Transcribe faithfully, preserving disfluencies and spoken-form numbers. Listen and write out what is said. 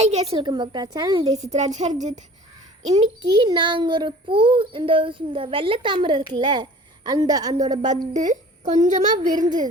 Hi guys, welcome back to channel Desith Raj Harjith. இன்னைக்கு நாங்கள் ஒரு பூ, இந்த இந்த வெள்ளை தாமரை இருக்குல்ல, அந்த அதோட பத்து கொஞ்சமாக விரிஞ்சது.